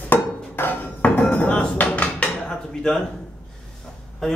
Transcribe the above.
The last one that had to be done. And